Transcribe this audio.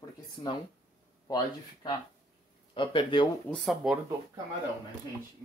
Porque senão pode ficar, perder o sabor do camarão, né, gente?